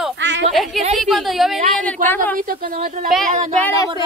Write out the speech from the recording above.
Es que sí, cuando yo venía en el carro. ¿Cuándo visto que nosotros la plaga no andamos?